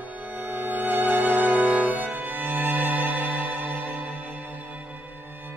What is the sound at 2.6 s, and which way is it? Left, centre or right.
Violin, right.